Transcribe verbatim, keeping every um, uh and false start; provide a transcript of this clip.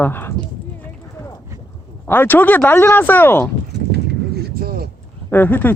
아, 저기 난리 났어요. 여기 히트. 예, 히트.